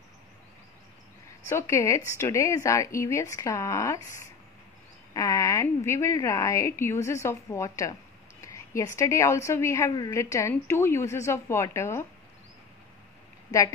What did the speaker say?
So kids, today is our EVS class and we will write uses of water. Yesterday also we have written two uses of water, that